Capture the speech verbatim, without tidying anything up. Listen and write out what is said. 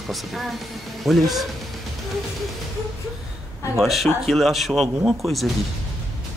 Costa dele. Olha isso. Eu acho que ele achou alguma coisa ali.